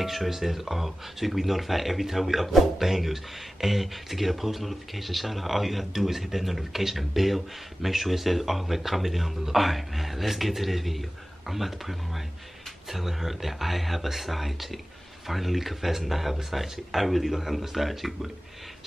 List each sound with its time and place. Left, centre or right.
0.0 s speech: centre